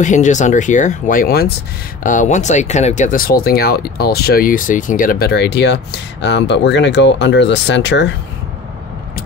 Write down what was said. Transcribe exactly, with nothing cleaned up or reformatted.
Hinges under here, white ones. Uh, once I kind of get this whole thing out, I'll show you so you can get a better idea. Um, but we're gonna go under the center.